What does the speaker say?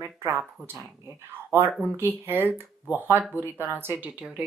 में ट्रैप हो जाएंगे और उनकी हेल्थ बहुत बुरी तरह से डिटेरियोरेट।